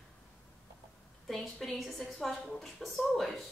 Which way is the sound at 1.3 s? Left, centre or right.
Centre.